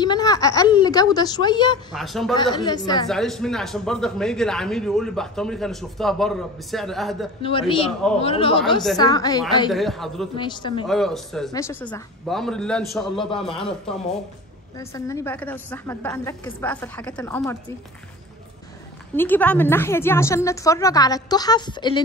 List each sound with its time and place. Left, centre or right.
0.0 s a woman's voice: centre
1.9 s a man's voice: centre
2.3 s a woman's voice: centre
3.1 s a man's voice: centre
7.4 s a woman's voice: centre
9.7 s a man's voice: centre
10.3 s a woman's voice: centre
10.9 s a man's voice: centre
19.1 s a woman's voice: centre